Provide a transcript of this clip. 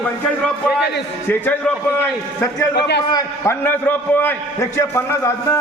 45 रुपये, 46 रुपये, 47 रुपये, 50 रुपये, 150 आदना.